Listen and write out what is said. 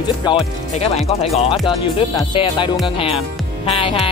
YouTube rồi thì các bạn có thể gõ trên YouTube là xe tay đua Ngân Hà.